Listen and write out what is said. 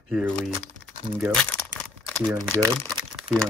Here we go. Feeling good. Feeling.